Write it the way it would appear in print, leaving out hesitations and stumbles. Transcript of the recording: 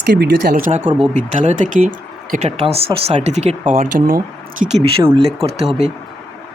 আজকের ভিডিওতে আলোচনা করব বিদ্যালয় থেকে একটা ট্রান্সফার সার্টিফিকেট পাওয়ার জন্য কী কী বিষয় উল্লেখ করতে হবে।